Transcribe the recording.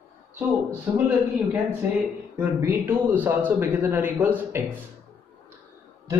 So similarly, you can say your B2 is also bigger than or equals x. The